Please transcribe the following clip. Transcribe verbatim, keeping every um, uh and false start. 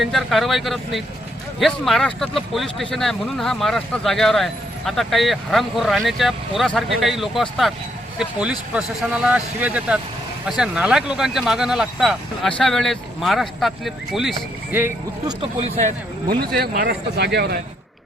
त्यांच्यावर कारवाई करत नाहीत. हेच महाराष्ट्रातलं पोलीस स्टेशन आहे, म्हणून हा महाराष्ट्र जाग्यावर आहे. आता काही हरामखोर राहण्याच्या पोरासारखे काही लोक असतात, ते पोलीस प्रशासनाला शिव्या देतात. अशा नालायक लोकांच्या मागं न लागता अशा वेळेस महाराष्ट्रातले पोलीस हे उत्कृष्ट पोलीस आहेत, म्हणूनच हे महाराष्ट्र जाग्यावर आहे.